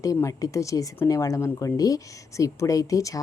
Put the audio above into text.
మట్టితో చేసుకునే వాళ్ళం అనుకోండి. సో ఇప్పుడైతే.